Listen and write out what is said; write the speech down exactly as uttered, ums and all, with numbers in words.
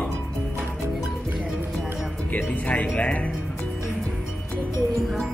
เกียรติชัยอีกแล้ว พี่จูครับ